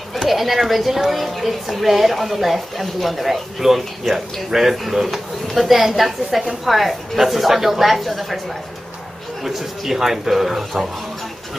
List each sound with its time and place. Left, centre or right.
0.3 s a woman's voice: centre
9.4 s a man's voice: centre